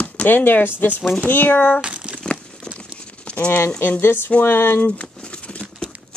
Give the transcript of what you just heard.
Then there's this one here. And in this one,